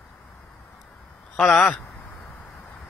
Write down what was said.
好了啊。